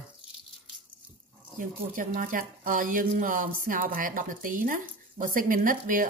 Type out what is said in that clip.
យើងគោះចឹងមកចាត់យើងស្ងោរប្រហែល10នាទីណាបើ6 minute វា។